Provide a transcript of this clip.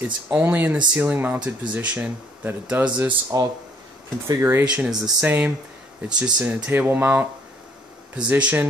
It's only in the ceiling mounted position that it does this. All configuration is the same. It's just in a table mount position.